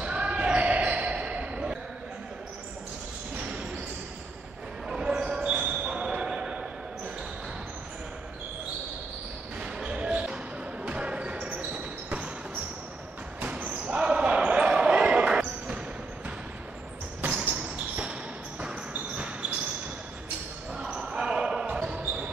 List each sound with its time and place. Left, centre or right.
0.0 s basketball bounce: right
4.8 s basketball bounce: centre
9.6 s basketball bounce: right
13.4 s basketball bounce: right
18.6 s basketball bounce: right
20.7 s basketball bounce: centre